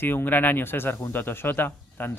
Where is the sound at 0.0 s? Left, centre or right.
Left.